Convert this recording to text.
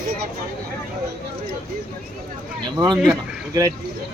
Number 1 ఉంది అన్న. Okay right.